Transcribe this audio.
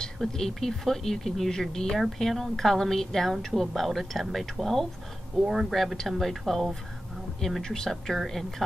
With the AP foot, you can use your DR panel and collimate down to about a 10 by 12, or grab a 10 by 12 image receptor and